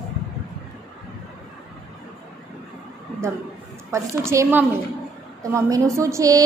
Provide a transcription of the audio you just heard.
પછી શું છે? મમ્મી. તો મમ્મીનું શું છે?